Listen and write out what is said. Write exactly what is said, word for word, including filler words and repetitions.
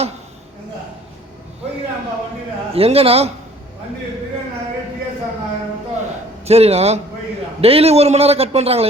போய்க்கிறான்பா வண்டியில. எங்கண்ணா? வண்டி பிரியன் நகர், டிஎஸ்ஆர் நகர் ஒத்தவரை. சரிண்ணா. போய்க்கிறான். டெய்லி ஒரு மணி நேரம் கட் பண்ணுறாங்களே.